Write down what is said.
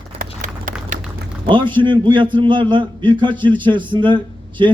Afşin'in bu yatırımlarla birkaç yıl içerisinde